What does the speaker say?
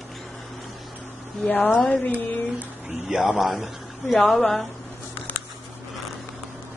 Yummy. Yeah, man. Yummy.